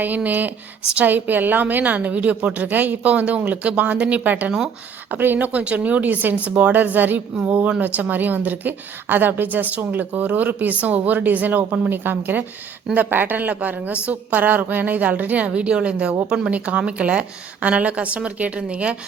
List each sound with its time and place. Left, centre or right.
0.0 s a woman's voice: right